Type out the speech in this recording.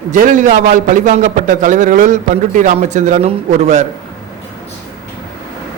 ஜெயலலிதாவால் பழிவாங்கப்பட்ட தலைவர்களுள் பண்ருட்டி ராமச்சந்திரனும் ஒருவர்.